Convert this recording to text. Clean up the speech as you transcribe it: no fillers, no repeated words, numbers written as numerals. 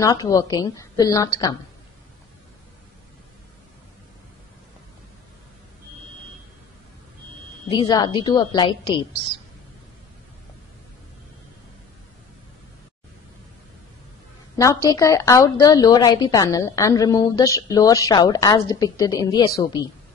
Not working will not come. These are the two applied tapes. Now take out the lower IP panel and remove the lower shroud as depicted in the SOP.